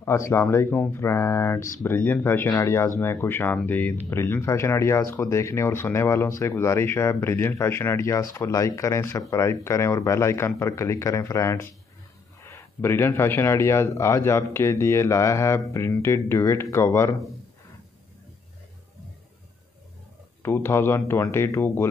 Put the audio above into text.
अस्सलाम वालेकुम friends, brilliant fashion ideas में खुश आमदीद। Brilliant fashion ideas को देखने और सुनने वालों से गुजारिश है, brilliant fashion ideas को लाइक करें, सब्सक्राइब करें और बेल आइकन पर क्लिक करें। Friends, brilliant fashion ideas आज आपके लिए लाया है printed duvet cover 2022 गुल।